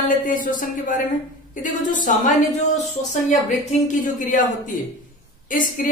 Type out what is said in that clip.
लेते हैं श्वसन के बारे में कि देखो जो सामान्य जो श्वसन या ब्रीथिंग की जो क्रिया होती है, इस क्रिया।